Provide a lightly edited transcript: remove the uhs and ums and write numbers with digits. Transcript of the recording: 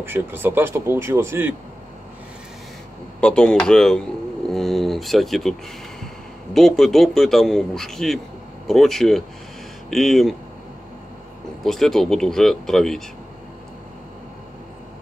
Вообще красота, что получилось. И потом уже всякие тут допы, там бушки, прочее. И после этого буду уже травить.